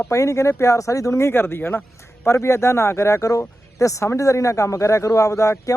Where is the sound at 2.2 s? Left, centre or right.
Left.